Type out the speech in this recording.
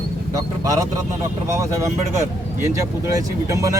Bharat Ratna doctor Babasaheb Ambedkar यांच्या पुतळ्याची विटंबना.